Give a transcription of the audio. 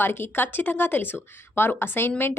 వారికి ఖచ్చితంగా తెలుసు. వారు అసైన్మెంట్.